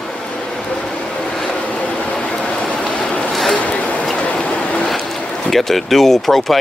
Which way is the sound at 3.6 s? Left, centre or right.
Left.